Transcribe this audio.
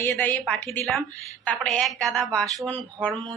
দাইয়ে পাঠিয়ে দিলাম। তারপরে এক গাদা বাসন ঘর।